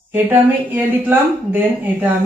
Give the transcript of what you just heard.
এটা আমি এ লিখলাম, দেন এটা আমি।